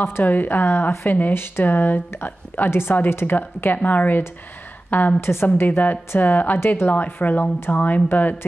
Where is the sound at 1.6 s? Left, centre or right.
Left.